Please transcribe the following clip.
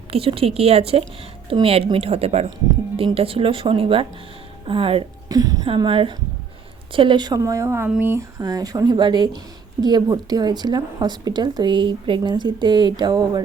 কিছু ঠিকই আছে, তুমি অ্যাডমিট হতে পারো। দিনটা ছিল শনিবার, আর আমার ছেলের সময়ও আমি শনিবারে গিয়ে ভর্তি হয়েছিলাম হসপিটাল। তো এই প্রেগনেন্সিতে এটাও আবার।